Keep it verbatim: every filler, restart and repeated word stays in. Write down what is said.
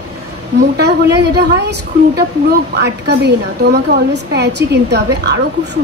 মোটা হলে যেটা হয়, স্ক্রুটা পুরো আটকাবেই না, তো আমাকে অলওয়েজ প্যাচই কিনতে হবে। আরও খুব।